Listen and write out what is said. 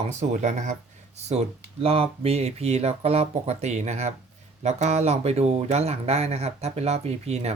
2 สูตรแล้วนะครับ สูตรรอบ VIP แล้วก็รอบปกตินะครับ แล้วก็ลองไปดูย้อนหลังได้นะครับ ถ้าเป็นรอบ VIP เนี่ย